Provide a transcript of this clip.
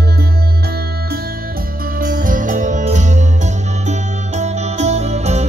(no speech)